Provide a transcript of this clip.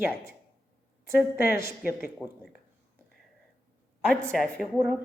5. Це теж п'ятикутник. А ця фігура?